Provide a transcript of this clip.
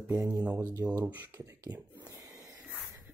Пианино вот сделал ручки такие.